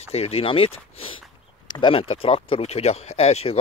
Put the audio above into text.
És dinamit. Bement a traktor, úgyhogy az első.